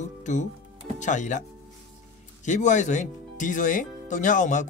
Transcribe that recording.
2ချရေးလိုက်။ရေးပြီးသွားပြီဆိုရင် D ဆိုရင်3ညအောက်မှာ